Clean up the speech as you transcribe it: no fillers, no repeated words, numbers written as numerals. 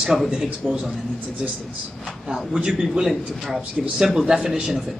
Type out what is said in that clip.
Discovered the Higgs boson and its existence. Now, would you be willing to perhaps give a simple definition of it?